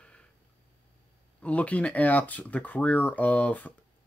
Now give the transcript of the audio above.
Looking at the career of